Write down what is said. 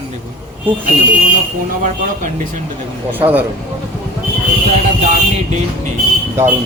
দেখুন। খুব সুন্দর। পুরোনো ফোন হওয়ার পরও কন্ডিশনটা দেখুন। অসাধারণ। কোথাও একটা দাগ নেই, ডেন্ট নেই। দারুণ।